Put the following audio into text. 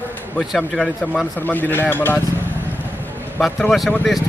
बसच्या आमच्या गाडीचा मान सन्मान दिलेला आहे आम्हाला. आज 72 वर्षामध्ये ST.